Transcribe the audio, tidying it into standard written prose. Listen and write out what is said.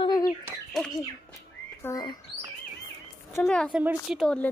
हाँ चलो यहाँ से मिर्ची तोड़ ले।